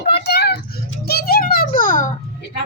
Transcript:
কেটে পাবো। এটা।